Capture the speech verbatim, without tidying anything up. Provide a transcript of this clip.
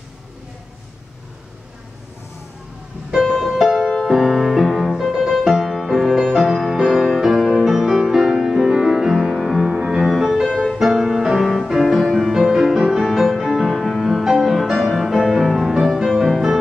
(no speech)